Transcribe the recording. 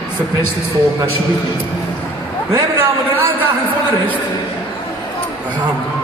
Verpest het volgende alsjeblieft niet. We hebben namelijk een uitdaging voor de rest. We gaan.